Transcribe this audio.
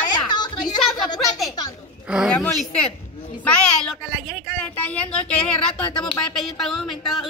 Lisandra, apúrate. Me llamo Lisette. Vaya, lo que la Jessica les está diciendo es que ese rato estamos para pedir para unos mentados.